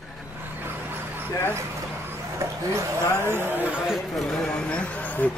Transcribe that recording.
Dad, these guys, put the lid on there.